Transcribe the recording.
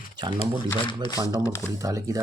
4 number divide by 5 নম্বর করি, তাহলে কী?